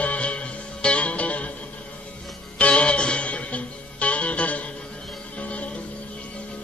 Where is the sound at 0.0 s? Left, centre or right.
Left.